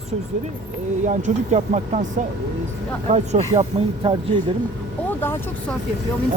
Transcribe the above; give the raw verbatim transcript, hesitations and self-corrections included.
Sözleri e, yani çocuk yapmaktansa e, kitesurf yapmayı tercih ederim. O daha çok surf yapıyor.